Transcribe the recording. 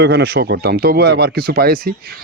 ওখানে শো করতাম, তবুও আবার কিছু পাইছি।